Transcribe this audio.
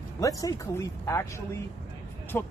Let's say Kalief actually took